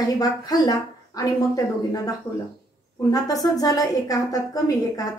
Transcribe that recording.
काही भाग खाल्ला आणि मग त्या दोघींना दाखवलं. पुन्हा तसंच झालं, एका हातात कमी, एका हातात.